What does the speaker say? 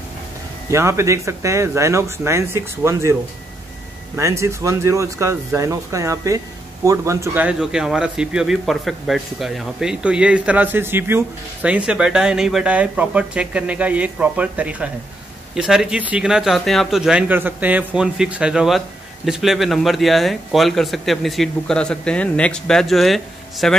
यहाँ पे देख सकते हैं Zinox 9610 9610 इसका जाइनॉक्स का यहाँ पे पोर्ट बन चुका है, जो कि हमारा CPU अभी परफेक्ट बैठ चुका है यहाँ पे। तो ये इस तरह से CPU सही से बैठा है नहीं बैठा है प्रॉपर चेक करने का ये एक प्रॉपर तरीका है। ये सारी चीज़ सीखना चाहते हैं आप तो ज्वाइन कर सकते हैं phone fix Hyderabad. Display पे नंबर दिया है, कॉल कर सकते हैं, अपनी सीट बुक करा सकते हैं। नेक्स्ट बैच जो है 7।